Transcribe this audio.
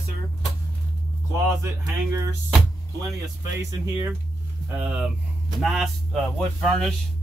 Closet, hangers, plenty of space in here. Nice wood furnish.